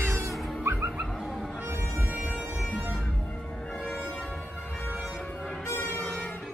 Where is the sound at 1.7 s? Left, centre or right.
Right.